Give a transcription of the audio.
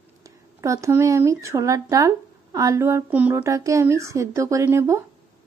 প্রথমে আমি ছোলার ডাল, আলু আর কুমড়োটাকে আমি সেদ্ধ করে নেব।